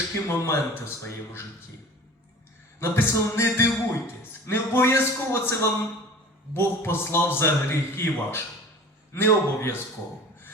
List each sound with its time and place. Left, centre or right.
0.3 s a man's voice: left
2.8 s a man's voice: left